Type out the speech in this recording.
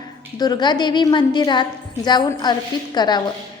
दुर्गादेवी मंदिरात जाऊन अर्पित करावं.